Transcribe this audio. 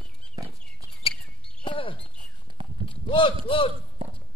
רוץ, רוץ!